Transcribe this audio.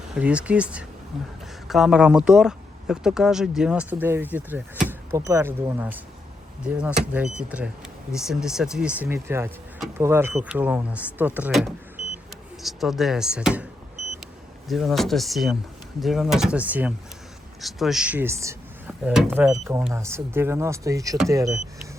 Різкість. Камера, мотор, як то кажуть, 99,3. Попереду у нас 99,3, 88,5. Поверху крило у нас 103, 110, 97, 97, 106. Дверка у нас 94.